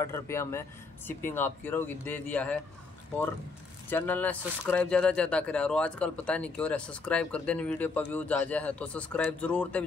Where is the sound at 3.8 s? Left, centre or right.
Centre.